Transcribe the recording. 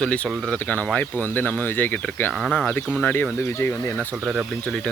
சொல்கிறதுக்கான வாய்ப்பு வந்து நம்ம விஜய் கிட்ட இருக்குது. ஆனால் அதுக்கு முன்னாடியே வந்து விஜய் வந்து என்ன சொல்கிறாரு அப்படின்னு சொல்லிட்டு.